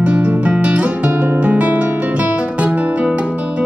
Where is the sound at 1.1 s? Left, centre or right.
Right.